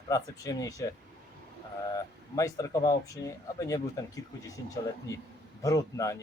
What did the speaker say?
Pracy, przyjemniej się majsterkowało przy niej, aby nie był ten kilkudziesięcioletni brud na niej.